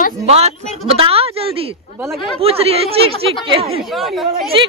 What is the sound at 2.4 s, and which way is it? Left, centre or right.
Speech, centre.